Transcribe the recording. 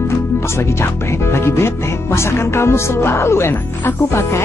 Pas lagi capek, lagi bete, masakan kamu selalu enak. Aku pakai.